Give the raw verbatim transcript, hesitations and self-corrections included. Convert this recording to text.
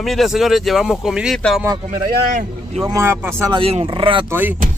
Mire, señores, llevamos comidita, vamos a comer allá y vamos a pasarla bien un rato ahí.